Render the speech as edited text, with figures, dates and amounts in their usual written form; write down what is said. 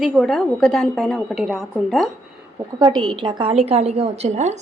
ఇది కూడా ఒకదానిపైన ఒకటి రాకుండా ఒక్కొక్కటి ఇట్లా ఖాళీ ఖాళీగా వచ్చేలా.